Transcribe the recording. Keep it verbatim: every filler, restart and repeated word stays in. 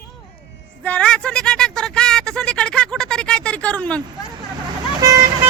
जरा संध्याकाळ टाकतो रे काय आता संध्याकाळी खा कुठं तरी काहीतरी करून मग.